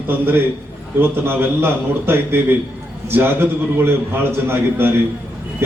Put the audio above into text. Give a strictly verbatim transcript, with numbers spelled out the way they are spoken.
ಅಂತಂದ್ರೆ ಇವತ್ತು ನಾವೆಲ್ಲ ನೋಡ್ತಾ ಇದ್ದೇವೆ, ಜಾಗದ ಗುರುಗಳೇ ಬಹಳ ಜನ ಆಗಿದ್ದಾರೆ.